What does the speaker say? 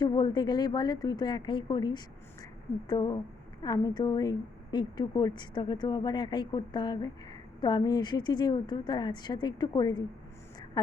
বলতে গেলেই বলে তুই তো একাই করিস, তো আমি তো এই একটু করছি, তোকে তো আবার একাই করতে হবে। তো আমি এসেছি যেহেতু, তো রাজের সাথে একটু করে দিই। আর।